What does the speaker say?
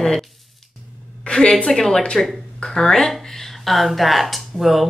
And it creates like an electric current that will